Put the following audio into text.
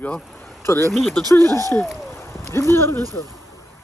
Y'all try to help me get the trees and shit. Get me out of this house.